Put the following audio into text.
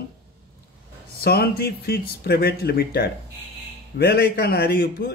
Shanthi feeds private limited வேலைக்கான அறிவிப்பு.